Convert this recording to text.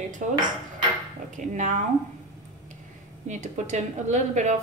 Potatoes. Okay, now you need to put in a little bit of